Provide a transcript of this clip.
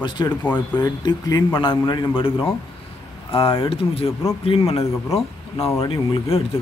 First எடுப்போம். இப்போ எடுத்து க்ளீன் பண்ணாத முன்னாடி நம்ம எடுக்கிறோம். எடுத்து முடிச்சதுக்கப்புறம் க்ளீன் பண்ணதுக்கப்புறம் நான் ஒரு வாட்டி உங்களுக்கு எடுத்து.